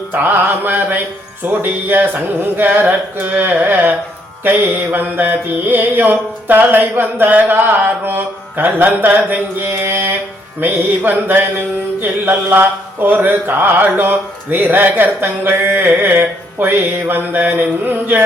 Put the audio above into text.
தாமரை சுடிய சங்கரர்க்கு கை வந்த தீயும் தலை வந்த காரும் கலந்ததெங்கே. மெய் வந்த நெஞ்சில்லல்லா ஒரு காலும் விரகர்த்தங்கள் பொய் வந்த நெஞ்சில்.